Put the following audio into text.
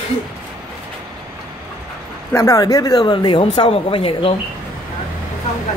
Làm nào để biết bây giờ để hôm sau mà có phải nhảy được không? Không.